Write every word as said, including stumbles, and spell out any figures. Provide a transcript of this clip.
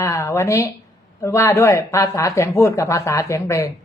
วันนี้ว่าด้วยภาษาเสียงพูดกับภาษาเสียงเพลง